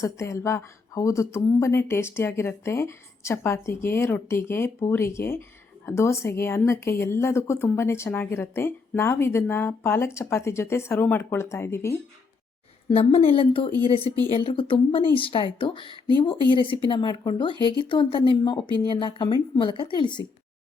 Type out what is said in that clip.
ಅಲ್ವಾ? ಹೌದು, ತುಂಬಾ ಟೇಸ್ಟಿಯಾಗಿರುತ್ತೆ. ಚಪಾತಿಗೆ, ರೊಟ್ಟಿಗೆ, ಪೂರಿಗೆ, ದೋಸೆಗೆ, ಅನ್ನಕ್ಕೆ ಎಲ್ಲದಕ್ಕೂ ತುಂಬಾ ಚೆನ್ನಾಗಿರುತ್ತೆ. ನಾವು ಇದನ್ನು ಪಾಲಕ್ ಚಪಾತಿ ಜೊತೆ ಸರ್ವ್ ಮಾಡ್ಕೊಳ್ತಾ ಇದ್ದೀವಿ. ನಮ್ಮನೇಲಂತೂ ಈ ರೆಸಿಪಿ ಎಲ್ರಿಗೂ ತುಂಬಾ ಇಷ್ಟ ಆಯಿತು. ನೀವು ಈ ರೆಸಿಪಿನ ಮಾಡಿಕೊಂಡು ಹೇಗಿತ್ತು ಅಂತ ನಿಮ್ಮ ಒಪಿನಿಯನ್ನ ಕಮೆಂಟ್ ಮೂಲಕ ತಿಳಿಸಿ.